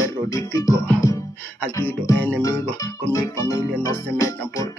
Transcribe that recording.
Terrorífico, al tiro enemigo, con mi familia no se metan porque.